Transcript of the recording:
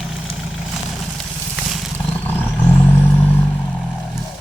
(no speech)